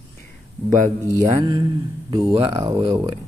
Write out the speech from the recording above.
Bagian dua awewe.